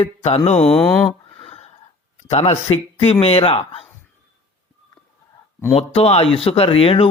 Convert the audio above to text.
తను తన శక్తి మేర మొత్తం ఆ ఇసుక రేణువు.